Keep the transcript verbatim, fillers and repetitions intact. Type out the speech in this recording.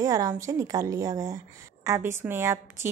आराम से निकाल लिया गया है। अब इसमें आप चीनी।